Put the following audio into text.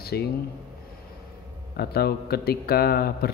Asing atau ketika.